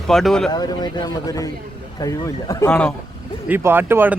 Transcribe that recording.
പാട്ട് പോലെ കലാപരമായിട്ട് നമുക്കൊരു കഴിവില്ല. ആണോ? ഈ പാട്ട് പാടുന്ന.